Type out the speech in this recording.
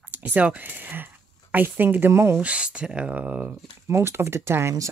So I think the most of the times.